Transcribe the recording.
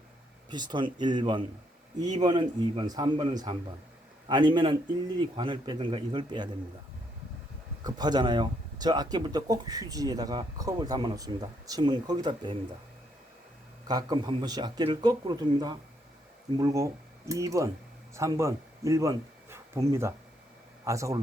피스톤 1번, 2번은 2번, 3번은 3번. 아니면은 일일이 관을 빼든가 이걸 빼야 됩니다. 급하잖아요. 저 악기 불 때 꼭 휴지에다가 컵을 담아 놓습니다. 침은 거기다 뺍니다. 가끔 한 번씩 악기를 거꾸로 둡니다. 물고 2번, 3번, 1번 봅니다. 아삭으로.